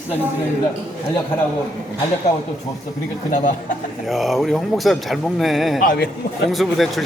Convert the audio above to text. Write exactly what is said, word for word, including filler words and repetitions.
목사님들은 달력하라고 달력가고 또 줬어. 그러니까 그나마. 야, 우리 홍 목사님 잘 먹네. 아, 왜? 공수부대 출신.